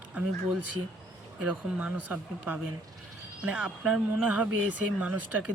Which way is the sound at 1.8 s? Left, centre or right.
Right.